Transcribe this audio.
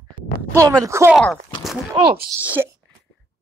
Put him in the car! Oh, shit.